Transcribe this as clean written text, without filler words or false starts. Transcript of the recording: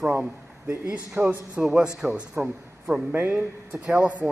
From the East Coast to the West Coast, from Maine to California.